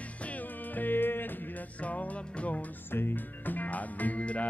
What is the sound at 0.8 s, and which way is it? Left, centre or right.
Music, left.